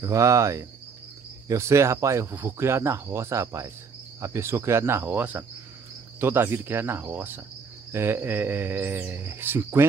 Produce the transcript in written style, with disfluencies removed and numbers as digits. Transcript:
Vai. Eu sei, rapaz, eu fui criado na roça, rapaz. A pessoa criada na roça, toda a vida criada na roça. 50.